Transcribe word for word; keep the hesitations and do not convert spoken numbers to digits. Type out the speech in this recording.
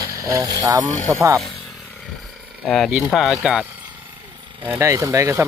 เอ่อตามสภาพ อ่าดินฟ้าอากาศ อ่าได้สำใดก็สำ